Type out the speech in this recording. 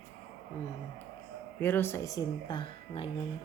Pero sa isinta ngayon.